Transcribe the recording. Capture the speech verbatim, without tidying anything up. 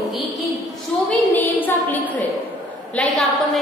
कि जो भी नेम्स आप लिख रहे हो, लाइक like आपको मैं।